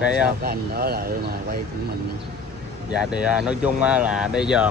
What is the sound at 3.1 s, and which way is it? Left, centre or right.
Speech, centre.